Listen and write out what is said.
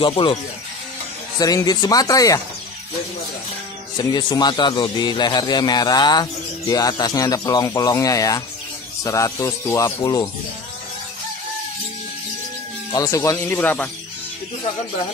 20. Serindit Sumatera ya? Serindit Sumatera tuh, di lehernya merah, di atasnya ada pelong-pelongnya ya. 120. Kalau suguhan ini berapa? Itu akan bahan.